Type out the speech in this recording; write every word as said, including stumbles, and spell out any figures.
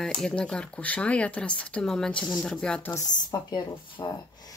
jednego arkusza. Ja teraz w tym momencie będę robiła to z papierów.